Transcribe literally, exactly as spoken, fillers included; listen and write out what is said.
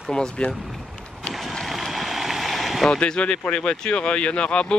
Commence bien. Alors désolé pour les voitures, il y en aura beaucoup.